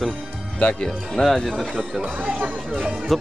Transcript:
Tak jest. Na razie do środka zapraszam.